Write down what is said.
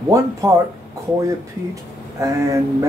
1 part coir peat and